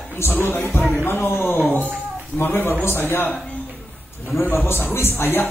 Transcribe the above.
Un saludo también para mi hermano Manuel Barbosa allá, Manuel Barbosa Ruiz, allá.